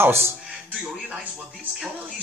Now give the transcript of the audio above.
House. Do you realize what these properties